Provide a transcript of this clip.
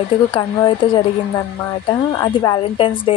అయితే ఒక కన్వో అయితే జరిగిందనమాట. అది వ్యాలంటైన్స్ డే.